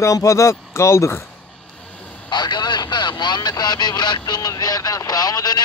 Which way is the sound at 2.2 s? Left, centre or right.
Left.